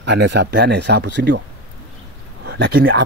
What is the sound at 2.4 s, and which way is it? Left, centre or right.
Speech, right.